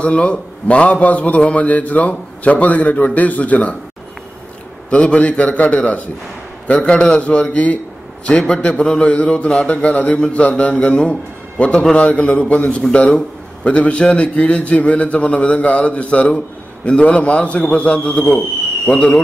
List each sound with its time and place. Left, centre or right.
0.0 s a man's voice: left
4.8 s a man's voice: left
8.3 s a man's voice: centre